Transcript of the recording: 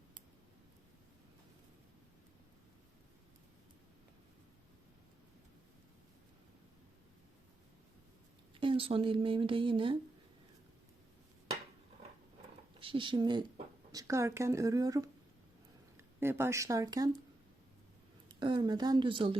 En son ilmeğimi de yine şişimi çıkarken örüyorum ve başlarken örmeden düz alıyorum.